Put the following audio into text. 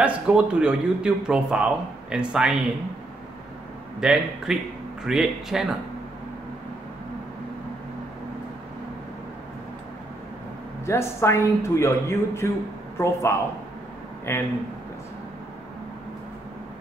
Just go to your YouTube profile and sign in, then click Create Channel. Just sign in to your YouTube profile and